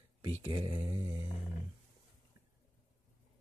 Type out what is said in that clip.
Begin.